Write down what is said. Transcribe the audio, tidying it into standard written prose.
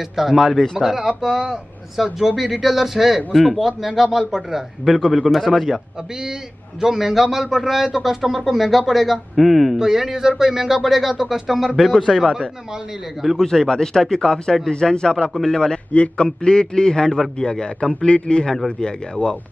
माल बेचता है। मगर आप सब जो भी रिटेलर्स है उसको बहुत महंगा माल पड़ रहा है। बिल्कुल बिल्कुल, मैं समझ गया। अभी जो महंगा माल पड़ रहा है तो कस्टमर को महंगा पड़ेगा, तो एंड यूजर को ही महंगा पड़ेगा तो कस्टमर बिल्कुल सही बात है, माल नहीं लेगा। बिल्कुल सही बात है। इस टाइप के काफी सारे डिजाइन यहाँ पर आपको मिलने वाले हैं। ये completely hand work दिया गया है, completely hand work दिया गया है। वाह।